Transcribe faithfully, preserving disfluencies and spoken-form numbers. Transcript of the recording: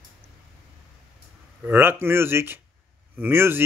Rock music, music.